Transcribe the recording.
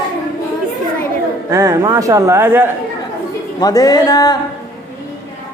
হ্যাঁ, মাশাআল্লাহ। এই যে মদিনা।